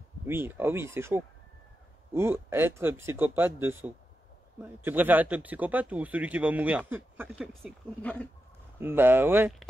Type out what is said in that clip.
Oui, ah oui, c'est chaud. Ou être psychopathe de Saw. Bah, tu préfères être le psychopathe ou celui qui va mourir? Le psychopathe. Bah ouais.